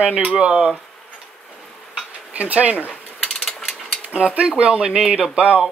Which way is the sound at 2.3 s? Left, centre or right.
Right.